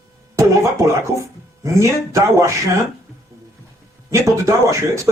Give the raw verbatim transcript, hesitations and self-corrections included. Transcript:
Połowa Polaków nie dała się, nie poddała się.